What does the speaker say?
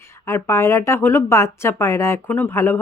আর পায়রাটা হলো বাচ্চা পায়রা, এখনও ভালোভাবে।